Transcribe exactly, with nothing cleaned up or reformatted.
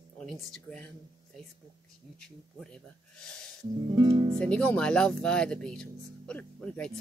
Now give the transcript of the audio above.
On Instagram, Facebook, YouTube, whatever. Sending all my love via the Beatles. What a, what a great song.